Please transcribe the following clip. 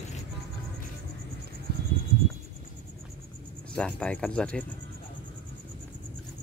Dàn tay cắt giật hết.